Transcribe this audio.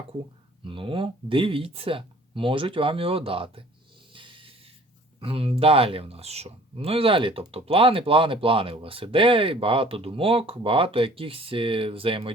Ну, дивіться, можуть вам його дати. Далі у нас що? Ну і далі, тобто плани, плани, плани у вас ідеї, багато думок, багато якихось взаємодій.